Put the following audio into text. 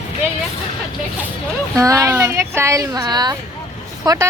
બે એક સરખા જ બેઠા છે, જોયું? હા, સ્ટાઇલમાં ફોટા.